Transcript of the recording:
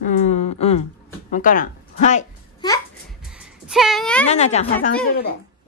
うん。わからん。はい。ななちゃん破産するで。